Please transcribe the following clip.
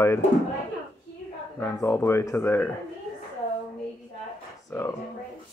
Runs all the way to there. So.